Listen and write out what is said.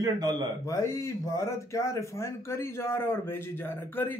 Dollar. भाई भारत क्या refine करी जा रहा है और भेजी जा रहा है, करी।